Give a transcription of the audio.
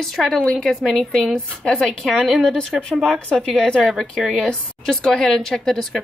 Just try to link as many things as I can in the description box, so if you guys are ever curious, just go ahead and check the description.